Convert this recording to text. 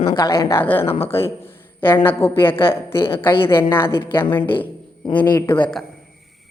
ഒന്നും കളയണ്ട. അത് നമുക്ക് എണ്ണക്കുപ്പിയൊക്കെ കൈ തെന്നാതിരിക്കാൻ വേണ്ടി ഇങ്ങനെ ഇട്ട് വെക്കാം.